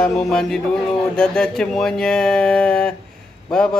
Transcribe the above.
Mau mandi dulu. Dadah semuanya. Bye bye.